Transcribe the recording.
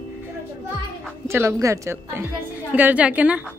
चलो अब घर चलते हैं। घर जाके ना।